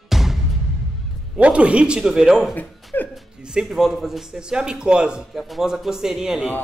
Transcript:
Um outro hit do verão, que sempre volta a fazer sucesso, é a micose, que é a famosa coceirinha ali.